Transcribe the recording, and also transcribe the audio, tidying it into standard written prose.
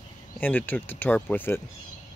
And it took the tarp with it.